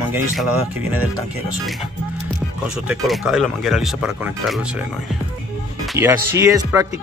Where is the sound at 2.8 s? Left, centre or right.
Centre.